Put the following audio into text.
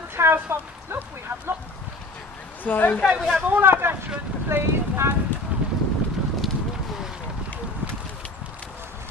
House Farm. Look, we have lots. So okay, we have all our veterans, please. And.